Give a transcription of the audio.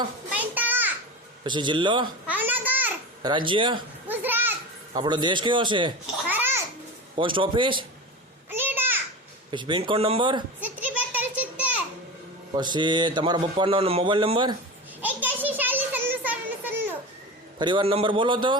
પંટાળા. પછી જિલ્લો? ભાવનગર. રાજ્ય? ગુજરાત. આપણો દેશ કયો છે? ભારત. Post office? Anida. પછી pin code number? 364270. પછી તમારા પપ્પાનો મોબાઈલ નંબર? 81409696. ફરીવાર નંબર બોલો તો.